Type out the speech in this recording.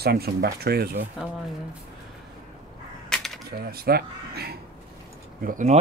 Samsung battery as well. Oh, yeah. So that's that. We've got the knife.